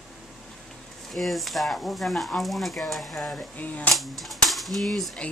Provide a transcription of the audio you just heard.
Is that I want to go ahead and use a